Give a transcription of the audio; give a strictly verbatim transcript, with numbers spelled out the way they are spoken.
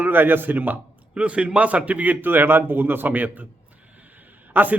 ഒരു കാര്യം, സിനിമ, ഒരു സിനിമ സർട്ടിഫിക്കറ്റ് നേടാൻ പോകുന്ന സമയത്ത് ആ സിനിമ.